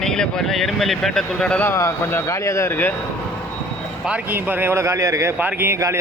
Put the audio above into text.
நீங்களே பாருங்கள், எருமேலி பேட்டை துள்ளுற கொஞ்சம் காலியாக தான் இருக்குது. பார்க்கிங் பாருங்கள் எவ்வளோ காலியாக இருக்குது. பார்க்கிங்கும் காலியாக.